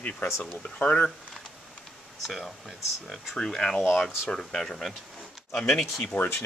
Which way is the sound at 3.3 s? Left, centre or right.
Centre.